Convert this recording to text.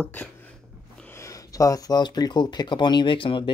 So I thought it was pretty cool to pick up on eBay because I'm a big